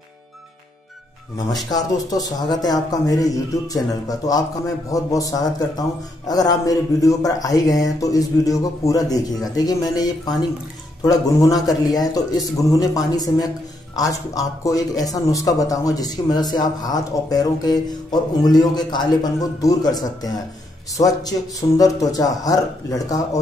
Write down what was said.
नमस्कार दोस्तों, स्वागत है आपका मेरे YouTube channel पर। तो आपका मैं बहुत बहुत स्वागत करता हूं। अगर आप मेरे वीडियो पर आ ही गए हैं तो इस वीडियो को पूरा देखिएगा। देखिए, मैंने ये पानी थोड़ा गुनगुना कर लिया है, तो इस गुनगुने पानी से मैं आज आपको एक ऐसा नुस्खा बताऊंगा जिसकी मदद से आप हाथ और पैरों के और उंगलियों के कालेपन को दूर कर सकते हैं। स्वच्छ सुंदर त्वचा हर लड़का और